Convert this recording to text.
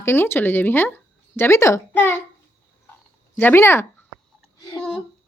নিয়ে চলে যাবি, হ্যাঁ? যাবি তো? যাবি না?